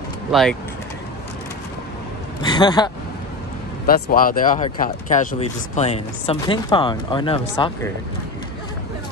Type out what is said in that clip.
Like, that's wild. They're out here casually just playing some ping pong. Oh no, soccer.